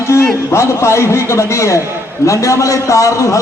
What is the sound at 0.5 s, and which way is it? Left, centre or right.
A man's voice, left.